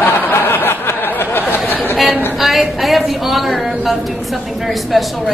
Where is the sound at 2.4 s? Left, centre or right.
Centre.